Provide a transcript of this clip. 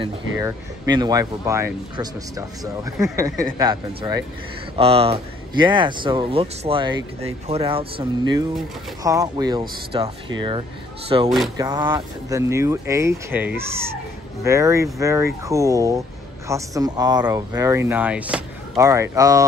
In here, me and the wife were buying Christmas stuff, so it happens, right? Yeah, so it looks like they put out some new Hot Wheels stuff here. So we've got the new A case. Very, very cool. Custom auto, very nice. All right.